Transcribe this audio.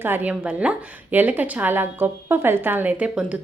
కార్యం వల్ల ఎలక చాలా గొప్ప ఫలితాలను అయితే పొందుతుంది.